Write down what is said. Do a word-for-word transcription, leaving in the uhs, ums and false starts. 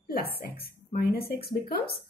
plus x. Minus x becomes